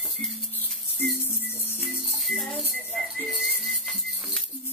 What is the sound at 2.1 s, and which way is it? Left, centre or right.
Music, centre.